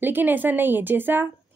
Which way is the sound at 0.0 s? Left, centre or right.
Right.